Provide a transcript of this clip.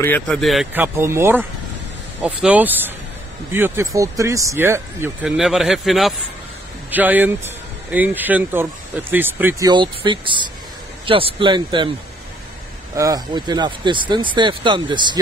Glorietta, there are a couple more of those beautiful trees. Yeah, you can never have enough giant, ancient, or at least pretty old figs. Just plant them with enough distance. They have done this.